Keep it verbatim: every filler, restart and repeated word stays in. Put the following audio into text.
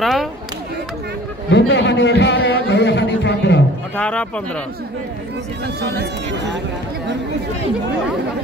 बुन्दखानी अठार, भैयाखानी पन्ध्र। अठार पन्ध्र।